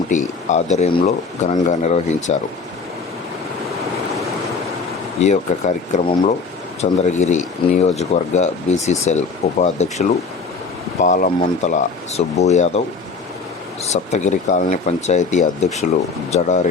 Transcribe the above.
Committee ఆధ్వర్యంలో ఘనంగా నిర్వహించారు. ఈ యొక్క కార్యక్రమంలో చంద్రగిరి నియోజకవర్గ బీసీసీఎల్ ఉపాధ్యక్షులు పాలముంతల సుబ్బు యాదవ్, సప్తగిరి కాలనీ పంచాయతీ అధ్యక్షులు జడారి.